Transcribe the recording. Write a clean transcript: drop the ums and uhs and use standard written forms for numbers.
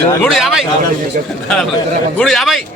350, 350.